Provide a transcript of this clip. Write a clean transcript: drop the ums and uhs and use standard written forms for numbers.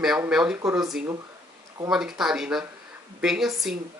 Mel licorosinho com uma nectarina bem assim,